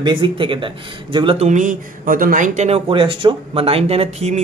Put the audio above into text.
Basic থেকে দেয়, যেগুলো তুমি হয়তো 9-10-এও করে আসছো বা 9-10-এ থিম।